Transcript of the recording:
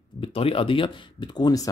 بالطريقة ديت بتكون.